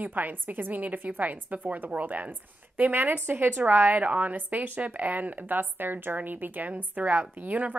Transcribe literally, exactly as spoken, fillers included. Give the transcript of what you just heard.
Pints, because we need a few pints before the world ends. They manage to hitch a ride on a spaceship, and thus their journey begins throughout the universe.